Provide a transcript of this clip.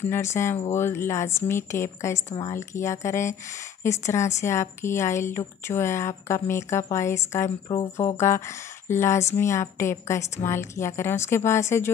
Beginners हैं वो लाजमी टेप का इस्तेमाल किया करें। इस तरह से आपकी I look जो है, आपका मेकअप आइज़ का इम्प्रूव होगा। लाजमी आप टेप का इस्तेमाल किया करें। उसके बाद से जो।